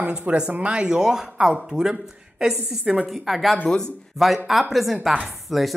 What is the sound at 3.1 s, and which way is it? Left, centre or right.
A woman's voice, centre.